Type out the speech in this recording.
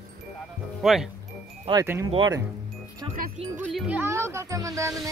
Ué, olha lá, ele tá indo embora. Só o cara que engoliu. Ah, o cara tá mandando.